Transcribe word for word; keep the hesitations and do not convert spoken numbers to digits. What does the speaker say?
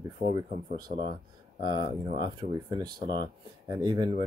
Before we come for salah, uh, you know, after we finish salah, and even when